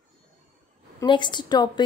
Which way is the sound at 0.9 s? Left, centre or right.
Centre.